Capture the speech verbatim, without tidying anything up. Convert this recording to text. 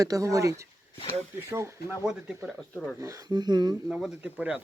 Говоріть. Е, Пішов наводити порядок. Осторожно. Угу. Наводити порядок.